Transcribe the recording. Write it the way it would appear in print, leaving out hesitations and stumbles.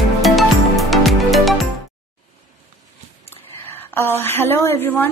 Hello everyone.